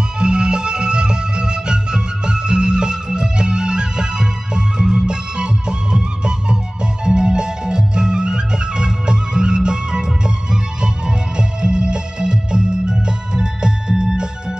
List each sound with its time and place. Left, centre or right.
0.2 s music: right